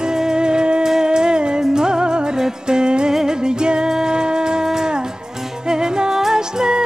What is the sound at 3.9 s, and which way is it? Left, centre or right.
Wind instrument, right.